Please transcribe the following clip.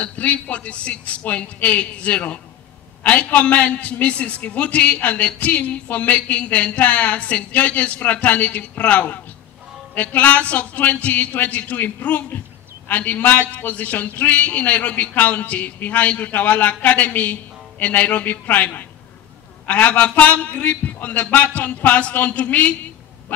346.80. I commend Mrs. Kivuti and the team for making the entire St. George's fraternity proud. The class of 2022 improved and emerged position 3 in Nairobi County behind Utawala Academy and Nairobi Primary. I have a firm grip on the baton passed on to me.